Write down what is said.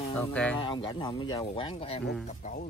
Ok. Ông rảnh không bây giờ quán có em út cặp cổ.